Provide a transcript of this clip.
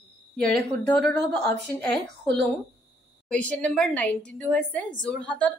ইয়াৰে শুদ্ধ উত্তৰটো হ'ব অপশ্যন এ, হোলোং। কুৱেশ্যন নম্বৰ 19টো হৈছে, যোৰহাটত।